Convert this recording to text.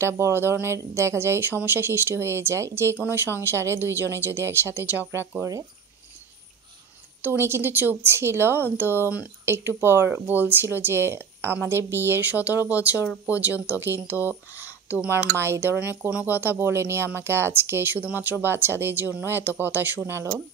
বড় ধরনের দেখা যায় সমস্যা সৃষ্টি হয়ে যায় যে কোনো সংসারে দুইজনে যদি একসাথে ঝগড়া করে। তো উনি কিন্তু চুপ ছিল। তো একটু পর বলছিল যে আমাদের বিয়ের 17 বছর পর্যন্ত কিন্তু তোমার মা এই ধরনের কোনো কথা বলেনি, আমাকে আজকে শুধুমাত্র বাচ্চাদের জন্য এত কথা শোনালো।